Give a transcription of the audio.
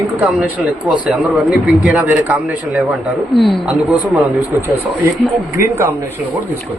Pink combination ఎక్కువ వస్తాయి. అందరూ అన్ని పింక్ అయినా వేరే కాంబినేషన్ లేవు అంటారు. అందుకోసం మనం తీసుకొచ్చేస్తాం. ఎక్కువ గ్రీన్ కాంబినేషన్ కూడా తీసుకొచ్చాం.